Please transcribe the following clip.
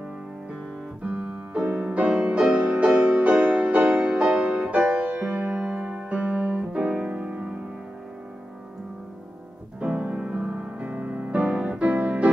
(no speech)